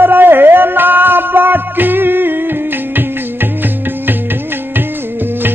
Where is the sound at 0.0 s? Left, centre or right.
Right.